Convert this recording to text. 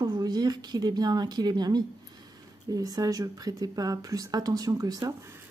Pour vous dire qu'il est bien mis. Et ça, je prêtais pas plus attention que ça.